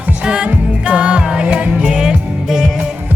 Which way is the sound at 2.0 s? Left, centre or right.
Centre.